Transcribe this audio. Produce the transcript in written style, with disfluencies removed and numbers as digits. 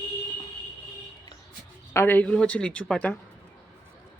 আর এইগুলো হচ্ছে লিচু পাতা।